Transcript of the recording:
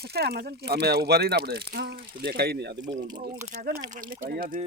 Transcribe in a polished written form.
અમે ઉભા રહીને આપણે તો દેખાય નહીં, આ તો બહુ ઊંડું છે. અહીંયાથી.